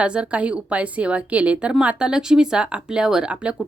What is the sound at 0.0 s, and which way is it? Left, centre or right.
Speech, right.